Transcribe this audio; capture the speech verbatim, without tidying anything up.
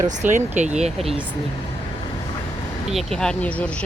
Рослинки є різні. Які гарні жоржини.